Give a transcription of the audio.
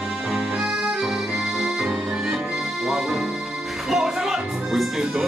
Um aluno. Pois que então.